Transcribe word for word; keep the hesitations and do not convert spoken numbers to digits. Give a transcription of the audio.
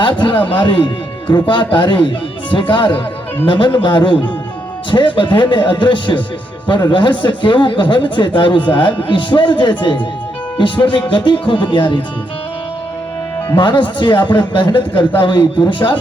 પ્રાર્થના મારી, કૃપા તારી, સ્વીકાર નમન મારું. છે બધેને અદૃશ્ય, પણ રહસ્ય કેવું ગહન છે તારું સાહેબ. ઈશ્વર જે છે, ઈશ્વરની ગતિ ખૂબ ન્યારી છે. માણસ છે, આપણે મહેનત કરતા હોય, પુરુષાર્થ.